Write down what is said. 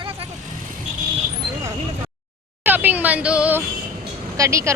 Shopping ಬಂದು ಕಡ್ಡಿ.